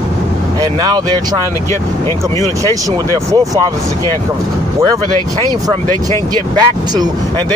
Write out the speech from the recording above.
And now they're trying to get in communication with their forefathers again, because wherever they came from, they can't get back to, and they